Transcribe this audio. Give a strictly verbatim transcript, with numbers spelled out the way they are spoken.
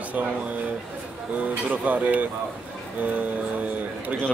Są browary regionalne.